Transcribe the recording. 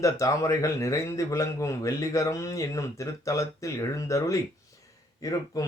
தாமரைகள் நிறைந்து விளங்கும் வெள்ளிகரம் என்னும் திருத்தலத்தில் எழுந்தருளி இருக்கும்.